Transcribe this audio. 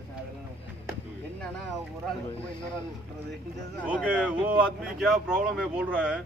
அதெல்லாம் என்னன்னா ஒரு ஆள் இன்னொரு ஆள் சொல்றது. ओके, वो आदमी क्या प्रॉब्लम है बोल रहा है।